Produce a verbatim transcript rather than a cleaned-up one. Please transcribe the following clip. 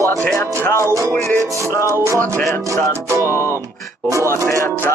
Вот эта улица, вот это дом, вот это.